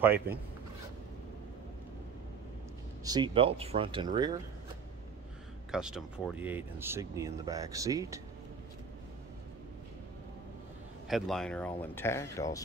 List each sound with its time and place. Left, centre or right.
0.0 s speech: centre
3.0 s speech: centre
5.7 s speech: centre
11.1 s speech: centre